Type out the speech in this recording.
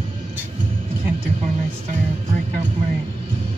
I can't do Fortnite style. Break up my.